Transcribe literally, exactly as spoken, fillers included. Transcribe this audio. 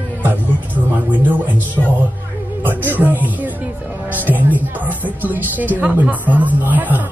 I looked through my window and saw a train standing perfectly still in front of my house.